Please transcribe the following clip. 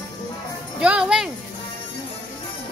Joan, ven.